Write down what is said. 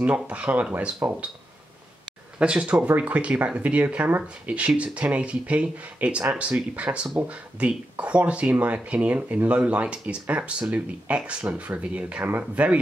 Not the hardware's fault. Let's just talk very quickly about the video camera. It shoots at 1080p. It's absolutely passable. The quality, in my opinion, in low light is absolutely excellent for a video camera. Very